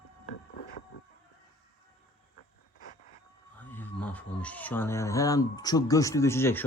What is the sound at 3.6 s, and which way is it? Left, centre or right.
Speech, centre.